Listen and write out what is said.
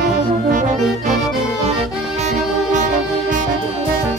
(no speech)